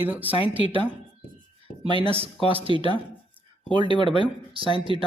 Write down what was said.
ಇದು sine theta minus cos theta whole divide by sine theta.